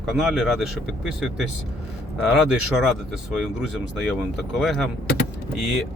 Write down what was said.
Каналі. Радий, що підписуєтесь, радий, що радите своїм друзям, знайомим та колегам. І